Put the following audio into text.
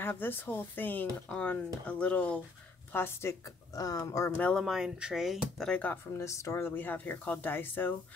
I have this whole thing on a little plastic or melamine tray that I got from this store that we have here called Daiso.